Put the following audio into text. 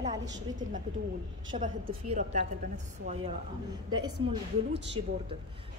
عليه الشريط المجدول، شبه الضفيره بتاعت البنات الصغيرة. ده اسمه ال guilloché border.